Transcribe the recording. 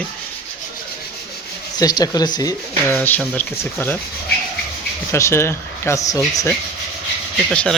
চেষ্টা করেছি সুন্দর কিছু করার। এপাশে কাজ চলছে, এপাশে।